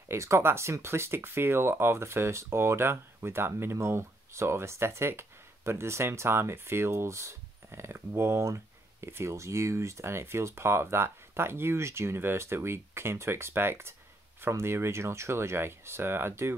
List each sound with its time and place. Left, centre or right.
0.1 s speech: right